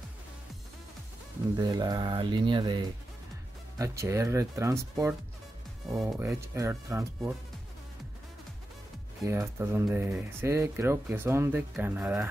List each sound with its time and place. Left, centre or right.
1.6 s speech: centre
9.2 s speech: centre